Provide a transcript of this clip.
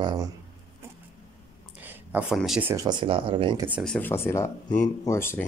عفوا، ماشي 0.40، كتساوي 0.22.